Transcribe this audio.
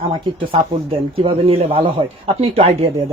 আমাকে একটু সাপোর্ট দেন, কিভাবে নিলে ভালো হয়, আপনি একটু আইডিয়া দিয়ে দেন।